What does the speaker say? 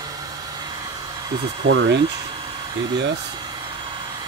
This is 1/4 inch ABS.